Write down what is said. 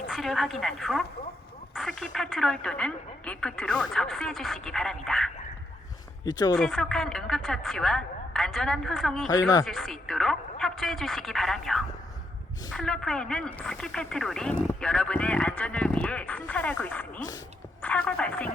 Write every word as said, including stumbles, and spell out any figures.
위치를 확인한 후 스키 patrol 또는 리프트로 접수해 주시기 바랍니다. 이쪽으로. 신속한 응급처치와 안전한 후송이 하윤아. 이루어질 수 있도록 협조해 주시기 바라며 슬로프에는 스키 patrol이 여러분의 안전을 위해 순찰하고 있으니 사고 발생.